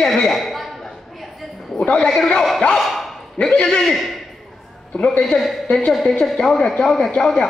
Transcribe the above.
भैया उठाओ जैकेट, उठाओ, जाओ, निकलो जल्दी जल्दी। तुम लोग tension tension tension, क्या हो गया, क्या हो गया, क्या हो गया?